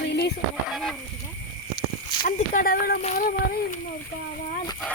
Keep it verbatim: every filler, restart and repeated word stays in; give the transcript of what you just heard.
Release. അന്തിക്കടവിള മാറി മറിയുന്നു.